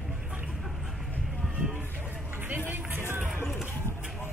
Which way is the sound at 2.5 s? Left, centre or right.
Right.